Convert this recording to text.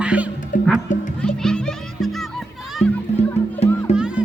ครับ